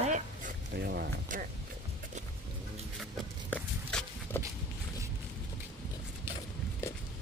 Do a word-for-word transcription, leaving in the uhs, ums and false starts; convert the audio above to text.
Đấy. Thế mà.